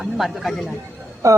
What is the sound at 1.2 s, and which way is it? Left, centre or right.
Speech, right.